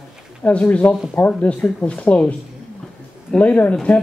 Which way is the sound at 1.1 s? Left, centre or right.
Left.